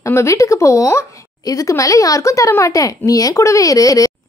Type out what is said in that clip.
நம்ம வீட்டுக்கு போவோம். இதுக்கு மேல யாருக்கும் தரமாட்டேன், நீ என் கூடவே இரு.